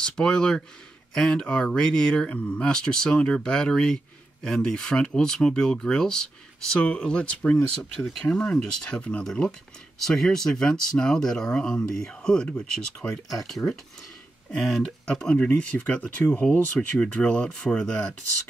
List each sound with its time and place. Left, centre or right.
0.0 s speech: centre
2.2 s speech: left